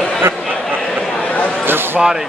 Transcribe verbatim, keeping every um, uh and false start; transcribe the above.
They're plotting.